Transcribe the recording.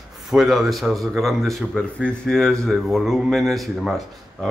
Fuera de esas grandes superficies, de volúmenes y demás.